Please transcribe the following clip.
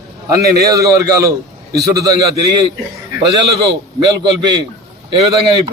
అన్ని నియోజకవర్గాలు విస్తృతంగా తిరిగి ప్రజలకు మేల్కొల్పి ఏ విధంగా.